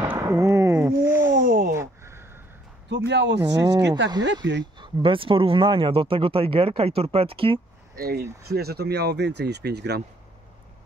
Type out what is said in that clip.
Uuu. Wow! To miało z 6G tak nie lepiej. Bez porównania do tego Tigerka i torpedki. Ej, czuję, że to miało więcej niż 5 gram.